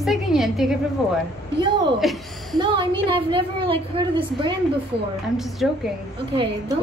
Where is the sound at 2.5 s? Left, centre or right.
Centre.